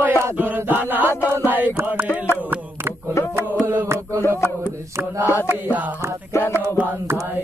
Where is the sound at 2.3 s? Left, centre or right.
Right.